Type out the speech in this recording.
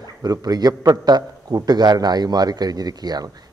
ഒരു പ്രിയപ്പെട്ട കൂട്ടുകാരനായി മാറിക്കഴിഞ്ഞിരിക്കുകയാണ്.